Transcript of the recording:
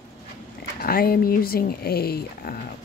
I am using a